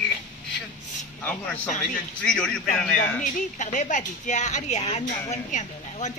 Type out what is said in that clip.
啊，我送你水落你就变按呢啊。你逐礼拜伫遮，啊你也按怎？阮囝就来，阮。